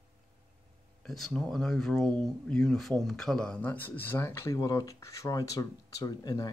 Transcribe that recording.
It's not an overall uniform colour, and that's exactly what I tried to enact.